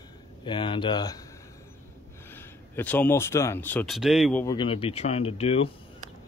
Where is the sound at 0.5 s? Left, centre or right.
Centre.